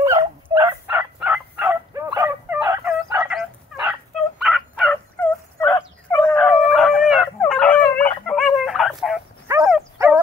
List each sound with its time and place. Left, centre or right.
0.0 s dog: centre
4.4 s turkey: centre
9.5 s dog: centre